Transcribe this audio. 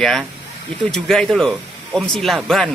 Ya, itu juga itu loh, Om Silaban.